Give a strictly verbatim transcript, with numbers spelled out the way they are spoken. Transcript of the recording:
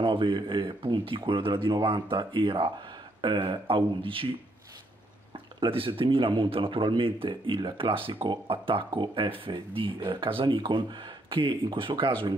nove eh, punti, quello della D novanta era eh, a undici. La D settemila monta naturalmente il classico attacco F di eh, casa Nikon, che in questo caso è in